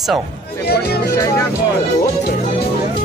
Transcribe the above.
Você pode puxar ele agora.